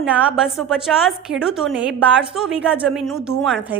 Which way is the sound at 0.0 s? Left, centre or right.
Centre.